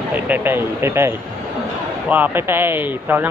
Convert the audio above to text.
贝贝贝贝贝，哇，贝贝漂亮。